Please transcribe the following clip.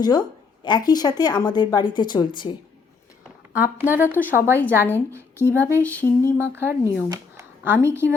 পুজো একই সাথে আমাদের বাড়িতে চলছে। আপনারা তো সবাই জানেন কিভাবে সিন্নি মাখার নিয়ম। আমি কীভাবে।